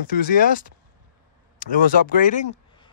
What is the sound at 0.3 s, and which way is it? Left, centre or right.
Speech, centre.